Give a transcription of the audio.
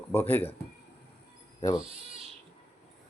बघ, हे का, हे बघ.